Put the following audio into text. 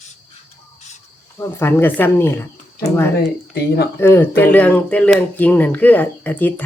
ความฝันก็ซ้ำนี่ล่ะเพราะว่า จังบ่ได้ตีเนาะ เออ แต่เรื่องจริงนั่นคืออธิษฐ